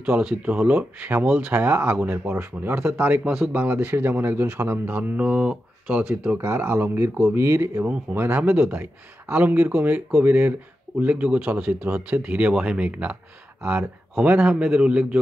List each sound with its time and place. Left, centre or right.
0.0 s speech: centre
6.4 s speech: right; by 15.1 s centre